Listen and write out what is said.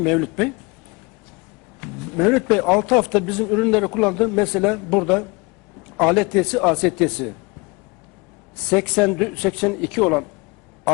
Mevlüt Bey. Mevlüt Bey 6 hafta bizim ürünleri kullandı. Mesela burada ALT'si, AST'si 80, 82 olan.